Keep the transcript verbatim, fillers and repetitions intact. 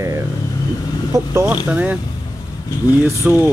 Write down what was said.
Um pouco torta, né? E isso.